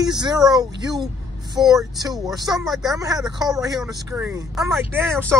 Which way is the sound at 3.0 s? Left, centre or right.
Centre.